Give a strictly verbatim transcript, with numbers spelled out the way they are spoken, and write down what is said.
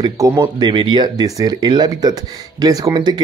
Cómo debería de ser el hábitat. Les comenté que